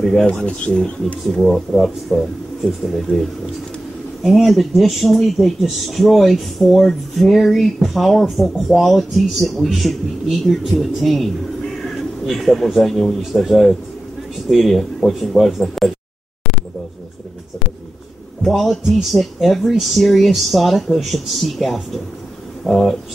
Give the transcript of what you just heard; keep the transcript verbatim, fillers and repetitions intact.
привязанности и всего рабства чувственной деятельности. And additionally, they destroy four very powerful qualities that we should be eager to attain. И к тому же они уничтожают четыре очень важных качества, которые мы должны стремиться развить. Qualities that every serious sadhaka should seek after. А,